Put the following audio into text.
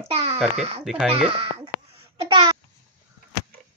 करके दिखाएंगे।